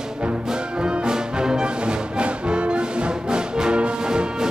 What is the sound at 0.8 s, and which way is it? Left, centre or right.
Music, centre.